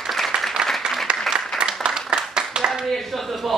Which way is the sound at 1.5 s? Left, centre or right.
Centre.